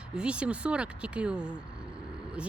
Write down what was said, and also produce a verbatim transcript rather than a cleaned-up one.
вісім сорок тільки в-